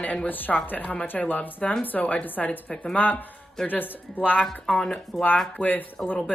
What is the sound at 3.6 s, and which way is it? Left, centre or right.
Speech, left.